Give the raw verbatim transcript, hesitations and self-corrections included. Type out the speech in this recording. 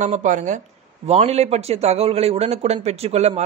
பாருங்க. வானிலை பற்றிய தகவல்களை உடனுக்குடன் பெற்றுக்கொள்ள.